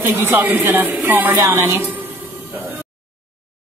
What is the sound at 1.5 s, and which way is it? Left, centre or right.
Speech, right.